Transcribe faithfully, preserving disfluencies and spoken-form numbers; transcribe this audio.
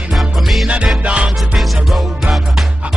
Come in at the dance, it is a roadblock.